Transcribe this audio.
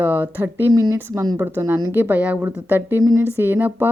30 minutes ಬಂದ್ಬಿಡ್ತು. ನನಗೆ ಭಯ ಆಗ್ಬಿಡ್ತು, 30 ಮಿನಿಟ್ಸ್ ಏನಪ್ಪ.